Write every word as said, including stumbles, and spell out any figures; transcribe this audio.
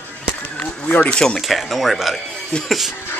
We already filmed the cat. Don't worry about it.